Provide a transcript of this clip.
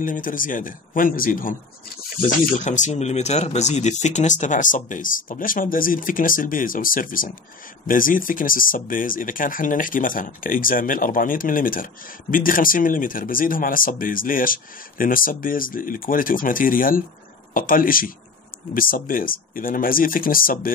ملم زيادة. وين بزيدهم؟ بزيد ال 50 ملم، بزيد ال thickness تبع ال sub base. طب ليش ما بدي أزيد thickness ال base أو ال surfacing؟ بزيد thickness ال sub base. إذا كان حنا نحكي مثلا ك example 400 ملم، بدي 50 ملم بزيدهم على ال sub base. ليش؟ لأنه ال sub base ال quality of material أقل شيء بال sub base. إذا لما أزيد thickness ال sub.